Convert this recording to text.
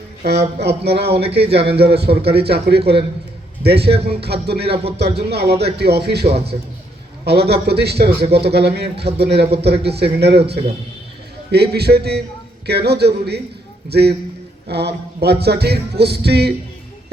আপনারা অনেকেই জানেন যারা সরকারি চাকরি করেন, দেশে এখন খাদ্য নিরাপত্তার জন্য আলাদা একটি অফিসও আছে, আলাদা প্রতিষ্ঠান আছে। গতকাল আমি খাদ্য নিরাপত্তার একটি সেমিনারেও ছিলাম। এই বিষয়টি কেন জরুরি যে বাচ্চাটির পুষ্টি।